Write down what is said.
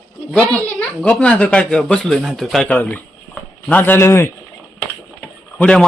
गप गप, नाही तर काय बसलोय, नाही तर काय करायलोय? नाचायला होय उड्या.